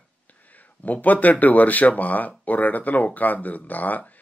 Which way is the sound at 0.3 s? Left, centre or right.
Left.